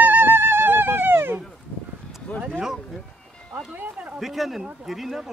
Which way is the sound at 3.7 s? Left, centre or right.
Right.